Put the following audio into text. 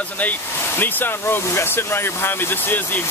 2008 Nissan Rogue we've got sitting right here behind me. This is the